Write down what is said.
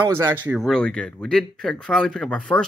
That was actually really good. We did finally pick up our first